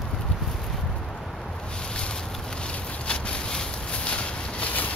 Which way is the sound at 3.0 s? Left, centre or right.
Left.